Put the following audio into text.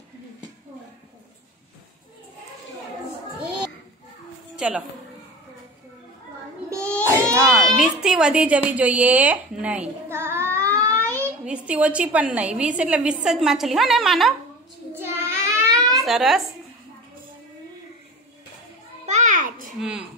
ચલો, હા, 20 થી વધી જવી જોઈએ નહીં, 20 થી ઓછી પણ નહીં. 20 એટલે 20 જ માછલી. હો ને માનવ? સરસ. 5. હમ.